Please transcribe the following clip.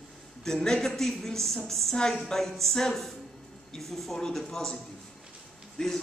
The negative will subside by itself if you follow the positive. This is